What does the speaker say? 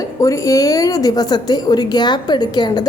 ഒരു 7 ദിവസത്തെ ഒരു ഗ്യാപ്പ് എടുക്കേണ്ടത്.